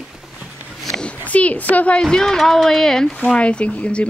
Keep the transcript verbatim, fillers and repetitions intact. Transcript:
See, so if I zoom all the way in, well, I think you can zoom.